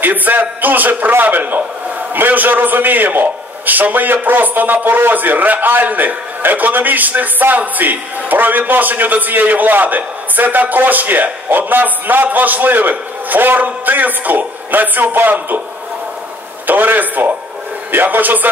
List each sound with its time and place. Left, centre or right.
0.0 s a man's voice: right
16.6 s a man's voice: right